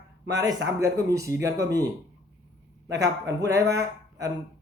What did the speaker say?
มาได้3 เดือนก็มี4 เดือนก็มี นะครับ อันผู้ใดว่าอัน